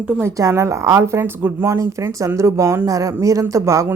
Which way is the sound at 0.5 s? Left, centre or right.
Right.